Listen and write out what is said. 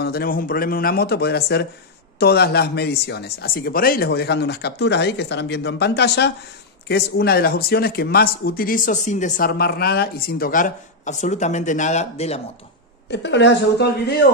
Cuando tenemos un problema en una moto, poder hacer todas las mediciones. Así que por ahí les voy dejando unas capturas ahí que estarán viendo en pantalla, que es una de las opciones que más utilizo sin desarmar nada y sin tocar absolutamente nada de la moto. Espero les haya gustado el video.